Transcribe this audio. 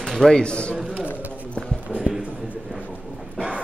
Race.